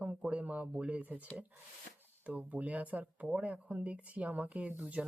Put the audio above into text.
করে মা বলে এসেছে। তো বলে আসার পর এখন দেখছি আমাকে দুজন।